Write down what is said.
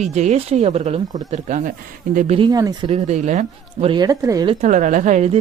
ஜெயஸ்ரீ அவர்களும் கொடுத்துருக்காங்க. இந்த பிரியாணி சிறுகதையில் ஒரு இடத்துல எழுத்தாளர் அழகாக எழுதி.